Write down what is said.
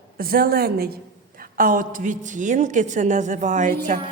Зелений. А от відтінки це називається.